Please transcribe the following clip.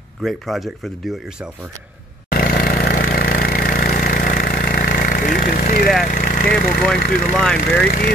Great project for the do-it-yourselfer. So you can see that cable going through the line very